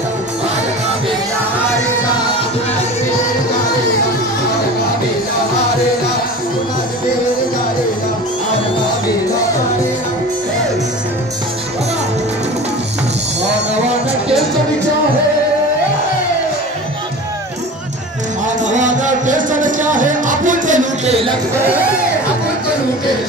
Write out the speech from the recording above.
मानवानं station क्या है, मानवानं station क्या है, आपण तो लुटे लगते, आपण तो लुटे.